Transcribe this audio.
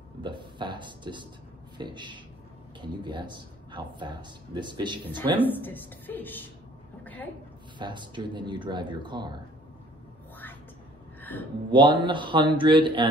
The fastest fish. Can you guess how fast this fish can swim? Fastest fish. Okay. Faster than you drive your car. What? 100.